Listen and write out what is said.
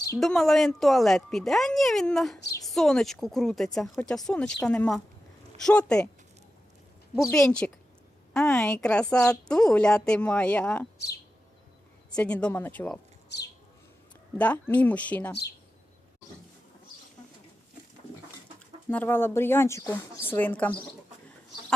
Думала, він в туалет піде, а ні, він на сонечку крутиться, хоча сонечка нема. Що ти? Бубенчик? Ай, красотуля ти моя. Сьогодні дома ночував. Да, мій мужчина. Нарвала бур'янчику свинкам.